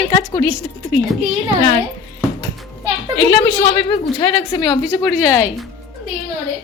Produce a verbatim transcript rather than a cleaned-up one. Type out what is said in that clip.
কাজ করিস না তুই। দে না রে। একটা এগুলো আমি সব এভাবে গুছায় রাখছি, আমি অফিসে পড়ে যাই। দে না রে।